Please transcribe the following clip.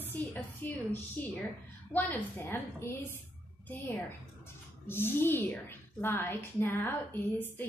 See a few here. One of them is there. Year, like now is the